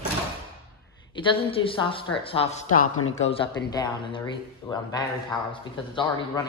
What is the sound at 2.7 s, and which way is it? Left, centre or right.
Speech, left.